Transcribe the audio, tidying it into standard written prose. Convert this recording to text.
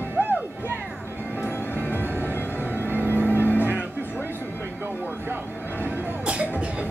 Woo! Yeah! And if this racing thing don't work out, you can always.